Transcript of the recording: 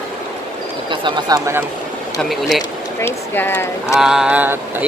Nagkasama-sama na kami uli. Praise God. At